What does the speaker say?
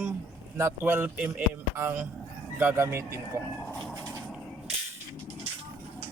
Na 12 mm ang gagamitin ko.